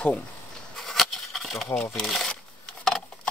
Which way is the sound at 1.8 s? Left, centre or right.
Centre.